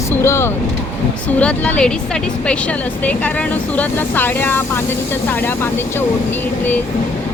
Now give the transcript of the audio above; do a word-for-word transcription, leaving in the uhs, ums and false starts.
Surat. सुरतला लेडीजसाठी special असते, कारण सुरतला साड्या, बांधणीच्या साड्या, बांधणीच्या ओढणी, ड्रेस.